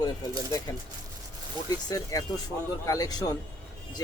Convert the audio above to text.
করে ফেলবেন। দেখেন বুটিক্সের এত সুন্দর কালেকশন যে।